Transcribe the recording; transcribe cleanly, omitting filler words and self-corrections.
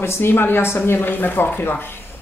Već snimali, ja sam njeno ime pokrila.